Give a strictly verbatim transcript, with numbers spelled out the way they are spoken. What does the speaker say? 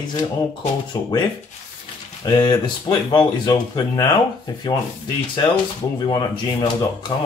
All caught up with. Uh, the split vault is open now. If you want details, bulvy one at gmail dot com.